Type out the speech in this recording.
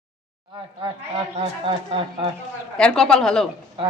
এর কপাল ভালো।